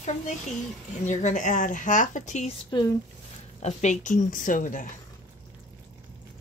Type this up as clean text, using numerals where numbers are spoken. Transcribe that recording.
From the heat, and you're going to add half a teaspoon of baking soda.